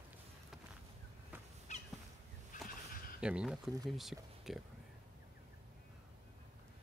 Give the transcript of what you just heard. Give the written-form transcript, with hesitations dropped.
いや、みんな首振りしてるけどね。